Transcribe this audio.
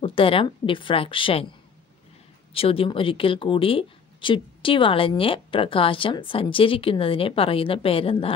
ഉത്തരം ഡിഫ്രാക്ഷൻ. ചോദ്യം ഒരിക്കൽ കൂടി, ചുറ്റി വളഞ്ഞ് പ്രകാശം സഞ്ചരിക്കുന്നതിനെ പറയുന്ന പേരെന്താണ്?